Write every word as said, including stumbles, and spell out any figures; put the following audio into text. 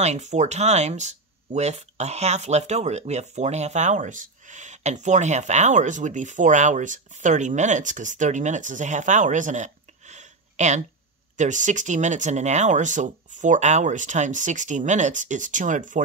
Four times with a half left over. We have four and a half hours. And four and a half hours would be four hours, thirty minutes, because thirty minutes is a half hour, isn't it? And there's sixty minutes in an hour, so four hours times sixty minutes is two hundred forty.